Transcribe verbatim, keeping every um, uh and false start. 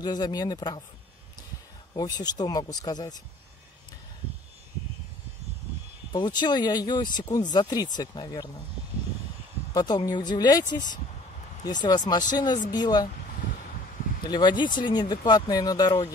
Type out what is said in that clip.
Для замены прав. В общем, что могу сказать? Получила я ее секунд за тридцать, наверное. Потом не удивляйтесь, если вас машина сбила или водители неадекватные на дороге.